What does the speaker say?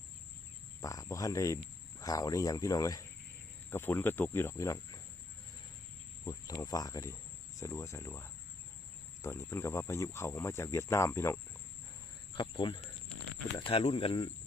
ปลาบ่ทันได้หาวได้หยังพี่น้องเอ้ย ก็ฝนก็ตกอยู่ดอกพี่น้อง โอ้ย ท้องฟ้าก็ดี สลัวสลัว ตอนนี้เพิ่นก็ว่าพายุเข้ามาจากเวียดนามพี่น้อง ครับผม พุ้นละ ถ้าลุ้นกัน